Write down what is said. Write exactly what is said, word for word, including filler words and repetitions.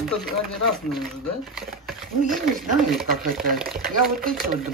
Они разные же, да? Ну, я не знаю, как это. Я вот эти вот.